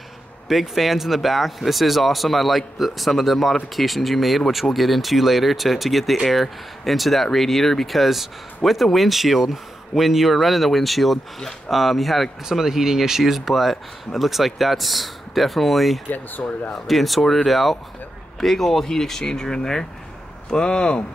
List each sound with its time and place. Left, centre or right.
0.5 s speech: centre
12.4 s speech: centre; by 21.0 s left